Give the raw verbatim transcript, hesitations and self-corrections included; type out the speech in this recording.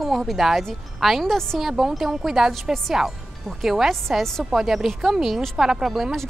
Comorbidade, ainda assim é bom ter um cuidado especial, porque o excesso pode abrir caminhos para problemas.